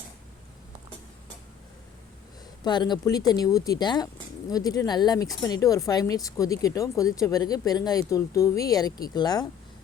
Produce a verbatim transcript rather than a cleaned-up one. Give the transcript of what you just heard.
பாருங்கள், புளி தண்ணி ஊற்றிட்டேன். ஊற்றிட்டு நல்லா மிக்ஸ் பண்ணிவிட்டு ஒரு ஃபைவ் மினிட்ஸ் கொதிக்கட்டும். கொதித்த பிறகு பெருங்காயத்தூள் தூவி இறக்கிக்கலாம்.